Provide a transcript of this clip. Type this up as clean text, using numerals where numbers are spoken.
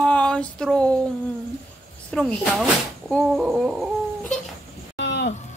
Strong. Strong ikaw? Oo.